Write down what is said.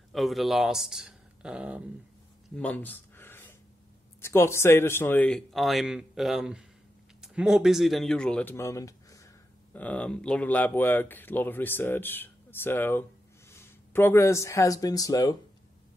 over the last month. It's got to say additionally, I'm more busy than usual at the moment. A lot of lab work, a lot of research. So progress has been slow.